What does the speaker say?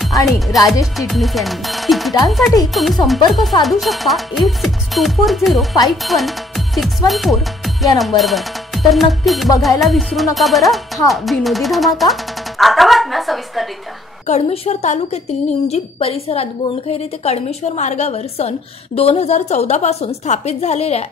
आणि राजेश चिटणीस यांनी. तिकिटांसाठी तुम्ही संपर्क साधू शकता 8624051614 या नंबरवर. तर नक्कीच बघायला विसरू नका बरं हा विनोदी धमाका. आता बातम्या सविस्तररित्या. कळमेश्वर तालुक्यातील निमजी परिसरात गोंडखैरी ते कळमेश्वर मार्गावर सन 2014 पासून स्थापित झालेल्या.